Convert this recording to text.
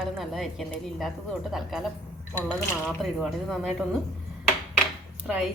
നല്ലതായിരിക്കും. എന്റെ കയ്യിൽ ഇല്ലാത്തത് തൊട്ട് തൽക്കാലം ഉള്ളത് മാത്രം ഇടുവാണ്. ഇത് നന്നായിട്ടൊന്ന് ഫ്രൈ.